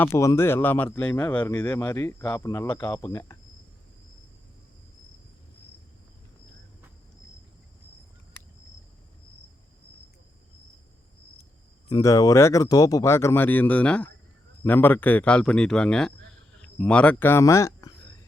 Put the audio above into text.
காப்பு வந்து எல்லா மரத்துலேயுமே வேறுங்க. இதே மாதிரி காப்பு, நல்ல காப்புங்க. இந்த ஒரு ஏக்கர் தோப்பு பார்க்குற மாதிரி இருந்ததுன்னா நம்பருக்கு கால் பண்ணிட்டு வாங்க. மறக்காமல்.